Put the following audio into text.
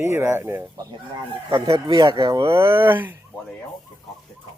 นี่แหละเนี่ย บัดเฮ็ดงาน ตอนเฮ็ดเวียกอะเว้ย บ่แล้ว เก็บของ เก็บของ